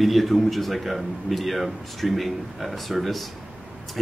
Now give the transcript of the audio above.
MediaTomb, which is like a media streaming service.